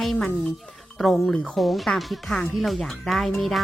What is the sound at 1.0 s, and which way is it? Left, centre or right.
Speech, centre.